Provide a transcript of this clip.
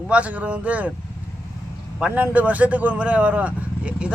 கும்பாசங்கிறது வந்து 12 வருஷத்துக்கு ஒரு முறை வரும்.